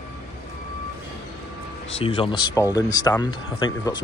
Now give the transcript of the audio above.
See who's on the Spalding stand. I think they've got some